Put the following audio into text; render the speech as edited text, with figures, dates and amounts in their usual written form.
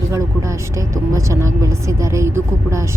ಗಳು ಕೂಡ ಅಷ್ಟೇ ತುಂಬ ಚೆನ್ನಾಗಿ ಬೆಳೆಸಿದ್ದಾರೆ. ಇದಕ್ಕೂ ಕೂಡ ಅಷ್ಟೇ.